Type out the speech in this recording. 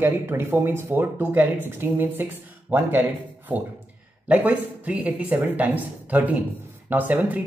Carried 24 means 4, 2 carried 16 means 6, 1 carried 4. Likewise, 387 times 13. Now 7 3